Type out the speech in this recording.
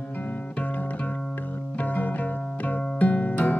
(no speech)